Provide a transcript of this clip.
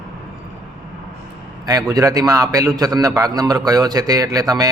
અહીંયા ગુજરાતીમાં આપેલું જ છે તમને ભાગ નંબર કયો છે તે, એટલે તમે.